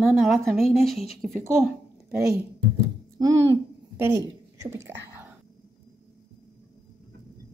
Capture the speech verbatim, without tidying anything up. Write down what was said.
Banana lá também, né, gente, que ficou? Peraí. Hum, peraí, deixa eu picar.